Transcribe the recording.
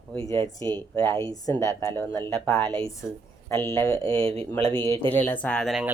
വിചാരിച്ച് ഒരു ഐസ് ഉണ്ടാക്കാമല്ലോ, നല്ല പാലൈസ്, നല്ല നമ്മളെ വീട്ടിലുള്ള സാധനങ്ങൾ.